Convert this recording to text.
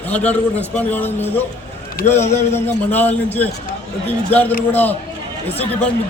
Doctor కూడా respond కావడం లేదు. ఈరోజు అదేవిధంగా మండలాల నుంచి ప్రతి విద్యార్థులు కూడా ఎస్సీ డిపార్ట్మెంట్.